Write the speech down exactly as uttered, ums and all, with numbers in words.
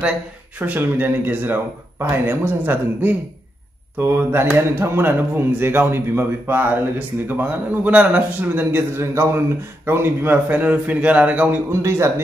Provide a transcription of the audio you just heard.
Social मिडियानि गेजेराव बाहायनाया मोजां जादों बे। थ' दानिया नोंथांमोनानो बुं जे गावनि बिमा बिफा आरो लोगोसेनो गोबाङानो नुगोन आरोना ससियेल मिडियानि गेजेरजों गावनो गावनि बिमा बिफायानो नुफिनगोन आरो गावनि उन्दै जातनि।